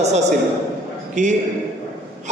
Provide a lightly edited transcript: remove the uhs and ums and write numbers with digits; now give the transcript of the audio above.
असं असेल की.